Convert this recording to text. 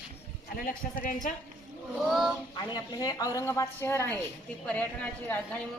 आलं लक्षात सगळ्यांच्या? आणि आपले हे औरंगाबाद शहर आहे, ती पर्यटनाची राजधानी म्हणून.